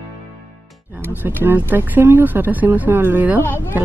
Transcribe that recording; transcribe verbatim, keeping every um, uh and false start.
Estamos aquí en el taxi, amigos. Ahora sí no se me olvidó que